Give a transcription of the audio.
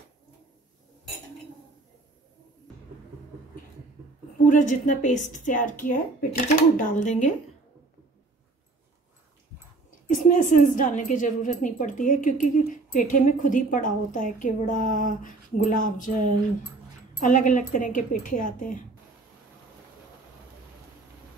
पूरा जितना पेस्ट तैयार किया है पेठे का वो डाल देंगे। इसमें एसेंस डालने की ज़रूरत नहीं पड़ती है क्योंकि पेठे में खुद ही पड़ा होता है। केवड़ा, गुलाब जल, अलग अलग तरह के पेठे आते हैं।